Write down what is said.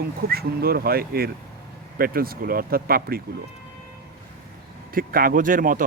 খুব সুন্দর হয় এর পেটালসগুলো, অর্থাৎ পাপড়িগুলো ঠিক কাগজের মতো।